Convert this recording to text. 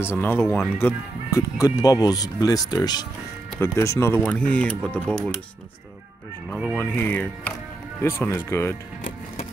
There's another one. Good, good, good bubbles, blisters. Look, there's another one here, but the bubble is messed up. There's another one here. This one is good.